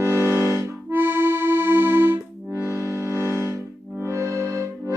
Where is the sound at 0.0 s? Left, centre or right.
Right.